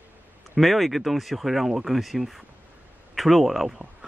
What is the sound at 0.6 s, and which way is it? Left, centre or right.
Speech, centre.